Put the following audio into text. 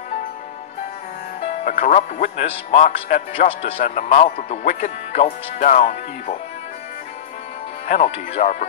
A corrupt witness mocks at justice, and the mouth of the wicked gulps down evil. Penalties are